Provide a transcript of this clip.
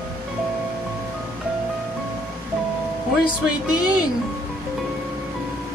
Who is waiting?